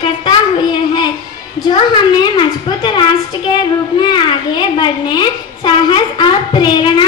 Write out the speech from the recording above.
इकट्ठा हुए हैं, जो हमें मजबूत राष्ट्र के रूप में आगे बढ़ने साहस और प्रेरणा।